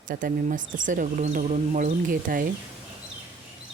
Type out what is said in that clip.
तर आता मी मस्त असं रगडून रगडून मळून घेत आहे.